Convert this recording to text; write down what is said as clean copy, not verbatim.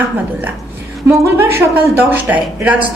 আহমদুল্লাহ। মঙ্গলবার সকাল 10টায়।